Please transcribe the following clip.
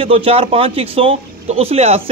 दो चार पांच चिक्स हों तो उस लिहाज से।